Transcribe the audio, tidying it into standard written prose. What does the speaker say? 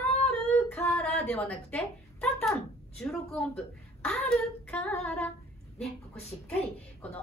るからではなくて、タタン16音符あるからね、ここしっかりこの。